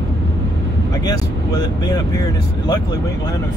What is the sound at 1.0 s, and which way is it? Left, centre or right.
Speech, centre.